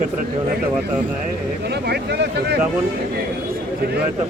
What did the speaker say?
एकत्र ठेवण्याचं वातावरण आहे. हे मुद्दामून चिडवायचा.